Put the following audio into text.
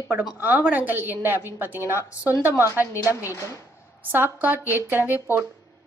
ஆவணங்கள் என்ன அப்படின்னு பார்த்தீங்கன்னா, சொந்தமாக நிலம் வேண்டும், சாப்கார்டு ஏற்கனவே.